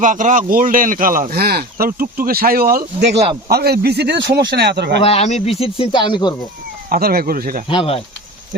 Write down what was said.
পাকড়া golden colour. হ্যাঁ। তারপর টুকটুকে সাইওয়াল। দেখলাম। আর এই বিসিটির সমস্যা নেই আতর ভাই। ভাই, আমি বিসির চিন্তা আমি করব। আতর ভাই করবে সেটা। হ্যাঁ ভাই।